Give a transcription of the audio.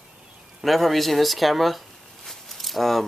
Whenever I'm using this camera,